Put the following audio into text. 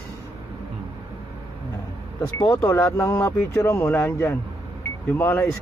Ayan. Tapos photo, lahat ng mga picture mo nandyan. Yung mga na